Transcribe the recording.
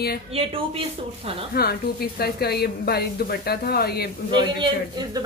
ये 2 piece suit था ना? हाँ, 2 पीस था। इसका ये बारीक दुपट्टा था और ये लेकिन ये इस।